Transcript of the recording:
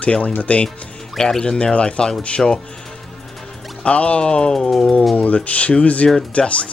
Detailing that they added in there that I thought I would show. Oh, the Choose Your Destiny.